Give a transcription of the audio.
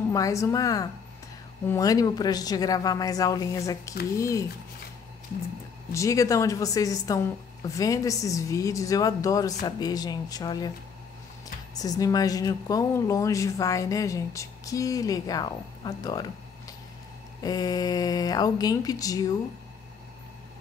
Mais um ânimo pra gente gravar mais aulinhas aqui. Diga de onde vocês estão vendo esses vídeos. Eu adoro saber, gente, olha. Vocês não imaginam quão longe vai, né, gente? Que legal, adoro. Alguém pediu.